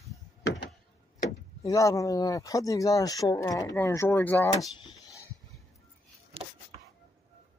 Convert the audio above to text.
Exhaust, I'm gonna cut the exhaust short, going short exhaust.